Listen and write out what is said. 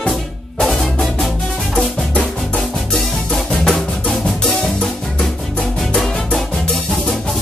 (no speech)